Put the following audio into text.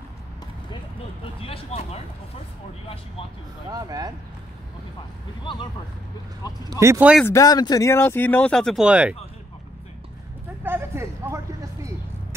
No, do you actually want to learn first, or do you actually want to? Like... Nah, man. Okay, fine. If you want to learn first, I'll teach you how He plays badminton. He knows how to play. How to hit it properly. It's like badminton. How hard can this be?